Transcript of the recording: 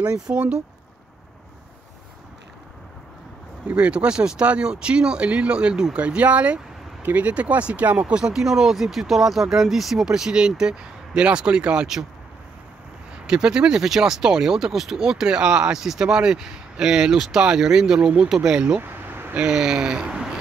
Là in fondo. Ripeto, questo è lo stadio Cino e Lillo del Duca. Il viale che vedete qua si chiama Costantino Rozzi, intitolato al grandissimo presidente dell'Ascoli Calcio, che praticamente fece la storia, oltre a sistemare lo stadio, renderlo molto bello.